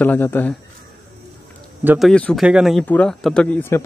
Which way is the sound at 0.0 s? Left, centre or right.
Centre.